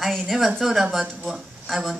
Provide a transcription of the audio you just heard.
I never thought about what I want.